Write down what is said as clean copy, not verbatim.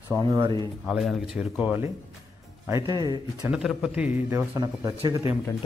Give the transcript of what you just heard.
స్వామివారి ఆలయానికి చేరుకోవాలి. అయితే ఈ చిన్న తిరుపతి దేవస్థానం యొక్క ప్రత్యేకత ఏమిటంటే,